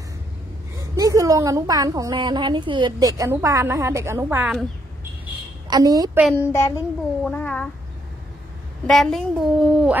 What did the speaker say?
นี่คือโรงอนุบาลของแนนนะคะ นี่คือเด็กอนุบาลนะคะ เด็กอนุบาล อันนี้เป็น Daring Blue นะคะ Daring Blue.